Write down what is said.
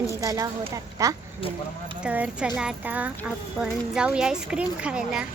निघालो आहोत आत्ता. तर चला, आता आपण जाऊया आईस्क्रीम खायला.